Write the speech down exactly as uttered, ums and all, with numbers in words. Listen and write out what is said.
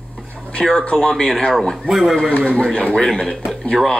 Pure Colombian heroin. Wait, wait, wait, wait, wait. Yeah, wait a minute. You're on.